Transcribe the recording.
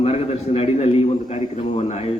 ಮಾರ್ಗದರ್ಶನ ಅಡಿನಲ್ಲಿ ಈ ಒಂದು ಕಾರ್ಯಕ್ರಮವನ್ನು ಆಯೋಜಿಸಿದ್ದಾರೆ.